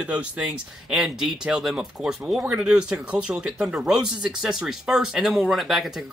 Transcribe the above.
Those things and detail them, of course. But what we're going to do is take a closer look at Thunder Rosa's accessories first, and then we'll run it back and take a